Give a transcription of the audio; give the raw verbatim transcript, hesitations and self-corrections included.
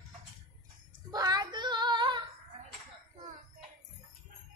भागो.